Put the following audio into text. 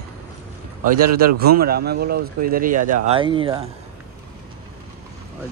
और इधर उधर घूम रहा। मैं बोला उसको इधर ही आ जा, आ ही नहीं रहा। और।